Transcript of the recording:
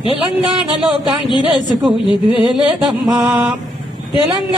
తెలంగాణలో కాంగ్రెస్కు ఎదురే లేదమ్మా. తెలంగాణ.